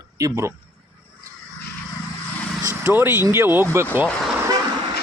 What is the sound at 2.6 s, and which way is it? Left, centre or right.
Vehicle, right.